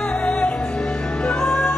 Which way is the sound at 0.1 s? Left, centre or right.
Left.